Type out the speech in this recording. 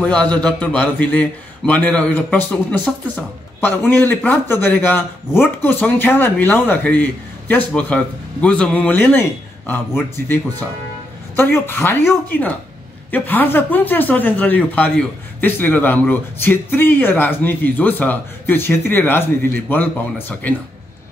आज डाक्टर भारतीले भनेर एउटा प्रश्न उठ्न सक्दछ। उनीहरूले प्राप्त गरेका भोटको संख्यालाई मिलाउँदाखेरि त्यस बखत गोजमुमोले नै भोट जितेको छ। तर यो फारियो किन? यो फार्दा कुन चाहिँ षड्यन्त्रले यो फारियो? त्यसले गर्दा हाम्रो क्षेत्रीय राजनीति जो छ त्यो क्षेत्रीय राजनीतिले बल पाउन सकेन।